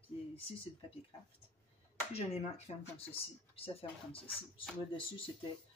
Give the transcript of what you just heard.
Ici, c'est du papier kraft. Puis j'ai un aimant qui ferme comme ceci, puis ça ferme comme ceci. Sur le dessus, c'était